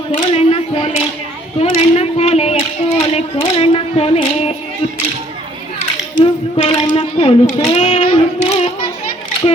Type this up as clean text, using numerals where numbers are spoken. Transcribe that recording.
ಕೋಲಣ್ಣ ಕೋಲೆ, ಕೋಲಣ್ಣ ಕೋಲೆ, ಕೋಲೆ ಕೋಲಣ್ಣ ಕೋಲೆ, ಕೋಲಣ್ಣ ಕೋಲು ಕೋಲು.